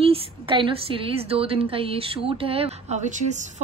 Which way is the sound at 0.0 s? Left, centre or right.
Centre.